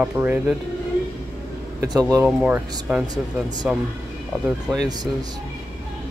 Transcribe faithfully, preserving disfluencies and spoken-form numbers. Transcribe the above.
Operated. It's a little more expensive than some other places.